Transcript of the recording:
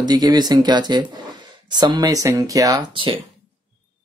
બધી કેવી સંખ્યા છે? સમય સંખ્યા છે.